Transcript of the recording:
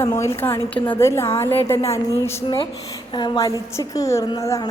പ്രമോയിൽ കാണിക്കുന്നത് ലാലേട്ടൻ അനീഷിനെ വലിച്ചു കീറുന്നതാണ്.